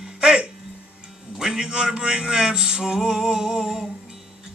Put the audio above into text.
Hey, when you gonna bring that fool?